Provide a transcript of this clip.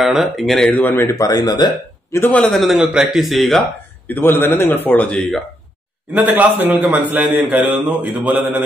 ആണ് ഇങ്ങനെ എഴുതുവാൻ വേണ്ടി പറയുന്നത്. ഇതുപോലെ തന്നെ നിങ്ങൾ പ്രാക്ടീസ് ചെയ്യുക, ഇതുപോലെ തന്നെ നിങ്ങൾ ഫോളോ ചെയ്യുക. ഇന്നത്തെ ക്ലാസ് നിങ്ങൾക്ക് മനസ്സിലായെന്ന് ഞാൻ കരുതുന്നു. ഇതുപോലെ തന്നെ.